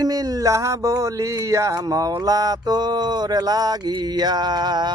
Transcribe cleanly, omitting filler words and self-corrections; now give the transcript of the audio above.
বিসমিল্লাহ বলিয়া মওলা তোর লাগিয়া।